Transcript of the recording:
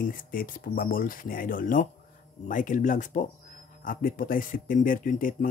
Steps probables ni Idol, no? Michael Vlogs po. Update po tayo September 28 mga.